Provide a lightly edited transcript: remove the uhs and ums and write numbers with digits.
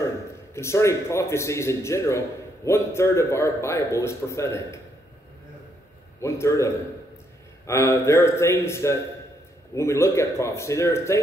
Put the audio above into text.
Concerning prophecies in general, 1/3 of our Bible is prophetic. 1/3 of it. There are things that, when we look at prophecy, there are things